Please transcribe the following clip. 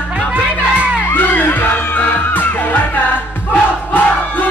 눈을 감아 뭐 할까?